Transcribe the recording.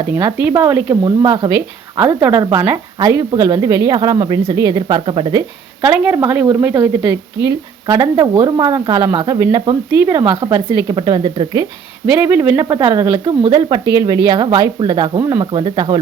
பார்த்தீங்கன்னா தீபாவளிக்கு முன்பாகவே அது தொடர்பான அறிவிப்புகள் வந்து வெளியாகலாம் அப்படின்னு சொல்லி எதிர்பார்க்கப்படுது. கலைஞர் மகளிர் உரிமை தொகை திட்ட கீழ் கடந்த ஒரு மாதம் காலமாக விண்ணப்பம் தீவிரமாக பரிசீலிக்கப்பட்டு வந்துட்டு இருக்கு. விரைவில் விண்ணப்பதாரர்களுக்கு முதல் பட்டியல் வெளியாக வாய்ப்புள்ளதாகவும் நமக்கு வந்து தகவல்.